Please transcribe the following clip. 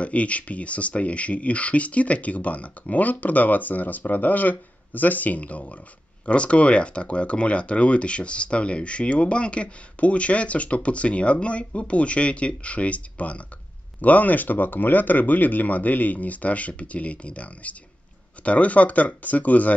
HP, состоящий из 6 таких банок, может продаваться на распродаже за $7. Расковыряв такой аккумулятор и вытащив составляющие его банки, получается, что по цене одной вы получаете 6 банок. Главное, чтобы аккумуляторы были для моделей не старше 5-летней давности. Второй фактор – циклы.